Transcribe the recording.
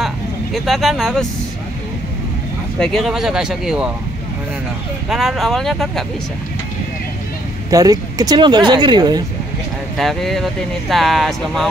Kita kan harus baik kiri masa gak iso kiwa. Ngono. Kan awalnya kan nggak bisa. Dari kecil nggak bisa kiri, Pak? Dari rutinitas, kemauan.